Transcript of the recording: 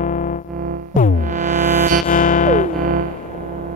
(no speech)